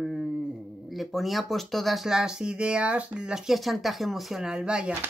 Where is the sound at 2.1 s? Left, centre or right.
Centre.